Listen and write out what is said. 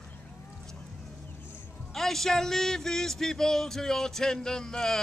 I shall leave these people to your tender mercy.